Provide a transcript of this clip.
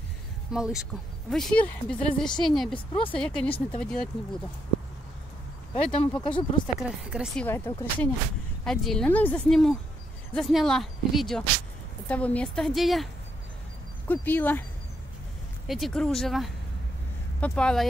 малышку. В эфир без разрешения, без спроса я, конечно, этого делать не буду. Поэтому покажу просто красивое это украшение отдельно. Ну и засняла видео того места, где я купила эти кружева. Попала.